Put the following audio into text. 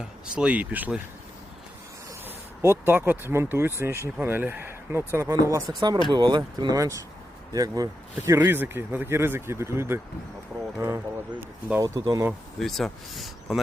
Слої пішли. От так от монтують сонячні панелі. Ну, це, напевно, власник сам робив, але тим не менш, якби такі ризики, на такі ризики йдуть люди. На провод положили. Да, отут воно, дивіться, панель.